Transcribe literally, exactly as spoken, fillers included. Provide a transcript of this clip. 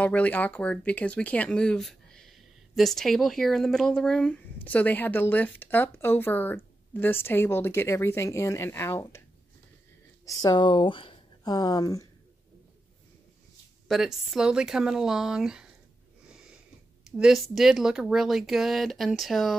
Really awkward because we can't move this table here in the middle of the room. So they had to lift up over this table to get everything in and out. So, um, but it's slowly coming along. This did look really good until